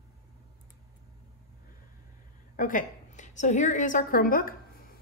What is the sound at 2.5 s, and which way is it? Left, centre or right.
A woman's voice, left.